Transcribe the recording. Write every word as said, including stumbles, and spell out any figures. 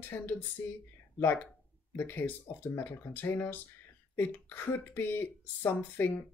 Tendency, like the case of the metal containers. It could be something.